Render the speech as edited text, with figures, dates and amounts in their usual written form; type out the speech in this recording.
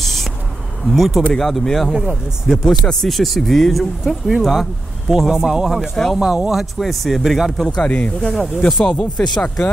Muito obrigado mesmo. Eu que agradeço. Depois você assiste esse vídeo. Tranquilo. Tá? Porra, é uma honra te conhecer. Obrigado pelo carinho. Eu que agradeço. Pessoal, vamos fechar a câmera.